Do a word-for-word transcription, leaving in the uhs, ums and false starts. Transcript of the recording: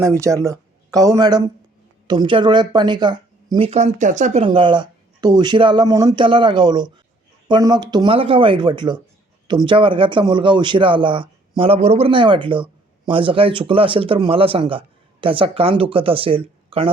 विचारलं, का हो मॅडम, तुमच्या डोळ्यात पाणी का? मी कान त्याचा पिरंगळला. तो उशिरा आला म्हणून त्याला रागावलो. पण मग तुम्हाला का वाईट वाटलं? तुमच्या वर्गातला मुलगा उशिरा आला, मला बरोबर नाही वाटलं. माझं काही चुकलं असेल तर मला सांगा. त्याचा कान दुखत असेल, कानात.